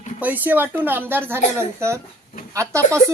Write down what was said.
पैसे वाटून आमदार झाल्यानंतर आतापासून.